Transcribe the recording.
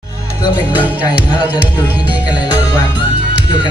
เพื่อเป็นกำลังใจนะเราจะได้อยู่ที่นี่กันหลาย ๆ วันอยู่กัน